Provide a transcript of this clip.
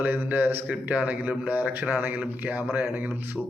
ഇതിന്റെ സ്ക്രിപ്റ്റ് ആണെങ്കിലും ഡയറക്ഷൻ ആണെങ്കിലും ക്യാമറ ആണെങ്കിലും.